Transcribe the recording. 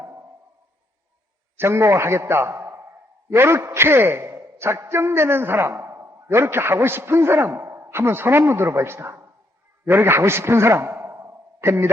전공을 하겠다. 이렇게 작정되는 사람, 이렇게 하고 싶은 사람 한번 손 한번 들어봅시다. 이렇게 하고 싶은 사람 됩니다.